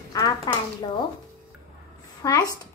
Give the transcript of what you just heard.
ఆ ప్యాన్లో ఫస్ట్.